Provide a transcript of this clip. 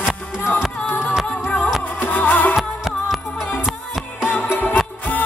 น้องเธอก็คนรู้หล่อบ้านหมอคงไม่ใจดำ